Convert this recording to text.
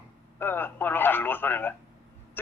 เออ งวดว่าหันหลุดมาเลยไหม